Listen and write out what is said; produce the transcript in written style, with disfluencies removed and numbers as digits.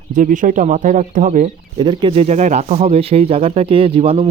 যে বিষয়টা মাথায় রাখতে হবে, এদেরকে যে জায়গায় রাখা হবে সেই জায়গাটাকে জীবাণু।